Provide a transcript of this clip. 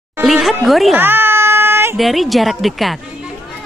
Lihat gorila dari jarak dekat.